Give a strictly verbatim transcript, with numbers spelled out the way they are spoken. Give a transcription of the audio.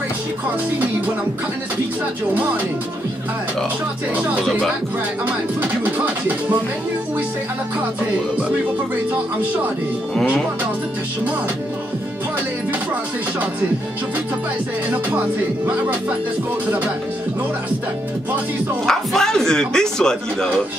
She can't see me when I'm cutting this peak Sadio Mane. Aye, Oh, Shate, Shate, act right, I might put you in Cartier. My menu always say a la carte. Smooth operator, I'm Sade. Mm. She can't dance to Teshamani. Parlez-vous français, Shate. Je veux te baiser in a party. Matter of fact, let's go to the back. Know that I stack. Party so hard. I find this one, you know.